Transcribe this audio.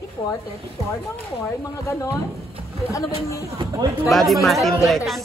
34, 34, no more, mga ganon. Ano ba yung Body mass index.